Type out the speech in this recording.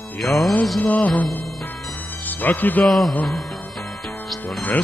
Ja znam svaki dan što ne.